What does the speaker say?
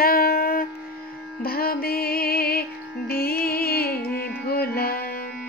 ভাবে বিভোলা।